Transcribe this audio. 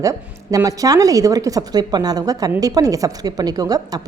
நம்ம சேனலை இது வரைக்கும் சப்ஸ்கிரைப் பண்ணாதவங்க கண்டிப்பாக நீங்கள் சப்ஸ்கிரைப் பண்ணிக்கோங்க.